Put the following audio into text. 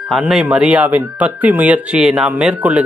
அன்னை மரியாவின் பக்தி முயற்சியை நாம் மேற்கொள்ளுகிற.